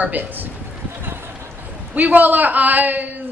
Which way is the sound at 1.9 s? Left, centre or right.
Right.